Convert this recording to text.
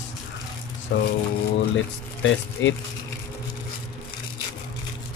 So let's test it.